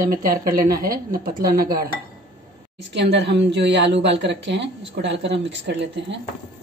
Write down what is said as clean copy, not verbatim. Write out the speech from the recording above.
हमें तैयार कर लेना है, न पतला न गाढ़ा। इसके अंदर हम जो ये आलू उबाल कर रखे हैं इसको डालकर हम मिक्स कर लेते हैं।